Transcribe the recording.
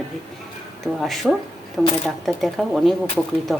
তো আসো তোমরা ডাক্তার দেখাও, অনেক উপকৃত।